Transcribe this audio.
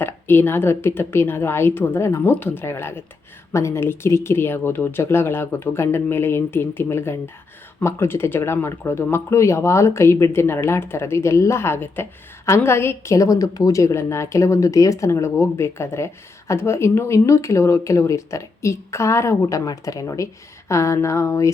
ಏನಾದರೂ ಅಪ್ಪಿತಪ್ಪಿ ಏನಾದರೂ ಆಯಿತು ಅಂದರೆ ನಮಗೂ ತೊಂದರೆಗಳಾಗುತ್ತೆ. ಮನೆಯಲ್ಲಿ ಕಿರಿಕಿರಿ ಆಗೋದು, ಜಗಳಗಳಾಗೋದು, ಗಂಡನ ಮೇಲೆ ಹೆಂಡ್ತಿ, ಹೆಂಡ್ತಿ ಮೇಲೆ ಗಂಡ, ಮಕ್ಕಳ ಜೊತೆ ಜಗಳ ಮಾಡ್ಕೊಳ್ಳೋದು, ಮಕ್ಕಳು ಯಾವಾಗಲೂ ಕೈ ಬಿಡದೆ ನರಳಾಡ್ತಾ ಇರೋದು, ಇದೆಲ್ಲ ಆಗುತ್ತೆ. ಹಂಗಾಗಿ ಕೆಲವೊಂದು ಪೂಜೆಗಳನ್ನು, ಕೆಲವೊಂದು ದೇವಸ್ಥಾನಗಳಿಗೆ ಹೋಗಬೇಕಾದ್ರೆ, ಅಥವಾ ಇನ್ನೂ ಕೆಲವರು ಇರ್ತಾರೆ, ಈ ಖಾರ ಊಟ ಮಾಡ್ತಾರೆ ನೋಡಿ. ನಾವು.